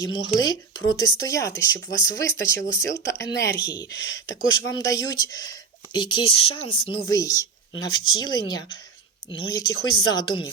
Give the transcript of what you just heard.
Могли протистояти, щоб у вас вистачило сил та енергії. Також вам дають якийсь шанс новий на втілення, ну, якихось задумів.